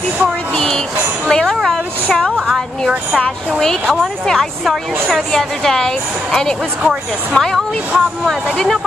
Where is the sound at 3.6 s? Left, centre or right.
Centre.